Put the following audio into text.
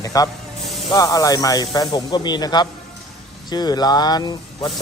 นะครับ ก็อะไรใหม่แฟนผมก็มีนะครับ ชื่อร้านวัช